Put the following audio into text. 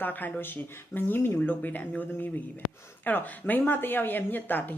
စားခိုင်းလို့ရှိရင်မညည်းမညူလုပ်ပေးတဲ့အမျိုးသမီးတွေပဲ။အဲ့တော့မိန်းမတယောက်ရဲ့မေတ္တာတ